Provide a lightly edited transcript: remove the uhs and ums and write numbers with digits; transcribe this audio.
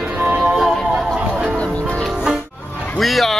We are